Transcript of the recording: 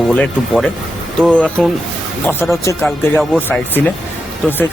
বলে একটু পরে। তো এখন কথাটা হচ্ছে কালকে যাবো সাইট সিনে। তো।